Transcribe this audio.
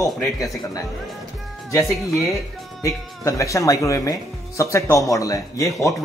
Operate कैसे करना है। जैसे कि ये एक कन्वेक्शन माइक्रोवेव में सबसे टॉप मॉडल है, ये हॉट।